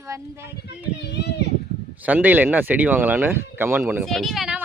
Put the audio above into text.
சந்தையில் என்ன செடி வாங்கலான்னு கமெண்ட் பண்ணுங்கள் ஃப்ரெண்ட்ஸ்.